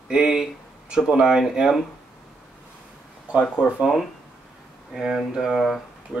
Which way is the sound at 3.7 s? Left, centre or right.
Centre.